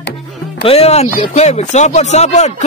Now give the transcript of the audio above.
खोइ खोइ, support, support.